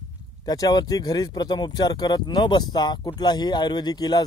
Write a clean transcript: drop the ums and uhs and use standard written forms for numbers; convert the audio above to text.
त्याच्यावरती घरीच प्रथम उपचार करत न बसता कुठलाही आयुर्वेदिक इलाज.